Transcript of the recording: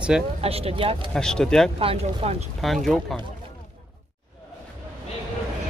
3 81 81 55 55.